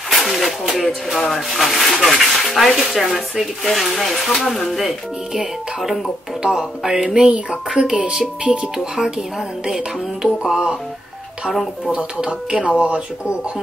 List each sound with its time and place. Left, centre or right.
0.1 s speech: centre
4.7 s speech: centre
9.9 s speech: centre
11.4 s speech: centre
11.8 s speech: right